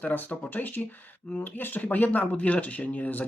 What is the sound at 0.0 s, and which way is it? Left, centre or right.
Speech, left.